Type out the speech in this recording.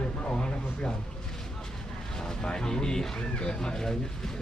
มันออกแล้วครับพี่ใหญ่ สบายดีๆเกิดใหม่ อะไรเนี่ย